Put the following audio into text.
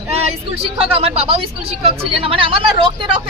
School শিক্ষক, আমার বাবাও স্কুল শিক্ষক ছিলেন, মানে আমার না রক্তে রক্তে।